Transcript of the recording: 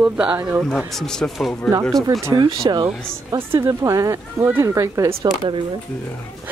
Of the aisle. Knocked some stuff over. Knocked over two shelves. Busted a plant. Well, it didn't break, but it spilled everywhere. Yeah.